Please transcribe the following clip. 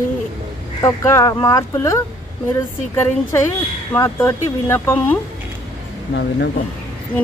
ఈ యొక్క మార్పులు మీరు స్వీకరించి మాతోటి విన్నపం. మా విన్నపం.